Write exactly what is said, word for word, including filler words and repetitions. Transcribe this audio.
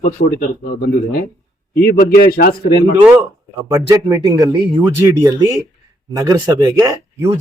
ಇಪ್ಪತ್ತು ಕೋಟಿ ತರ ಬಂದಿದೆ. ಈ ಬಗ್ಗೆ ಶಾಸಕರು ಏನ್ ಒಂದು ಬಡ್ಜೆಟ್ ಮೀಟಿಂಗ್ ಅಲ್ಲಿ U G D ಅಲ್ಲಿ ನಗರಸಭೆಗೆ ಯು.